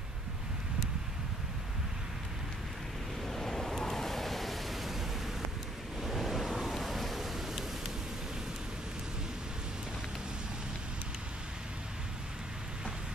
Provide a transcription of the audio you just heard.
(no speech)